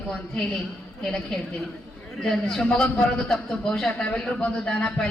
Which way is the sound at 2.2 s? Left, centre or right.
Centre.